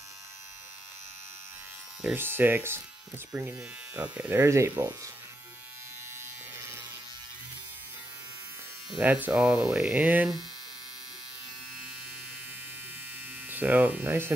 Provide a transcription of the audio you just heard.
There's 6. Let's bring it in. Okay, there's 8 volts. That's all the way in. So nice and